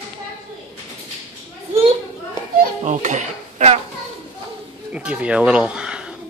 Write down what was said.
Okay. Give you a little